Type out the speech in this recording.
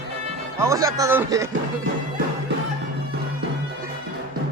बघू शकता तुम्ही.